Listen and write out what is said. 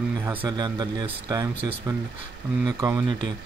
hassle and the less time spent commuting.